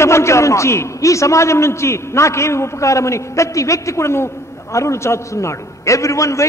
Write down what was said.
ప్రపంచం నుంచి, ఈ సమాజం నుంచి నాకేమి ఉపకారమని ప్రతి వ్యక్తి కూడాను అరులు చాచుతున్నాడు. Everyone.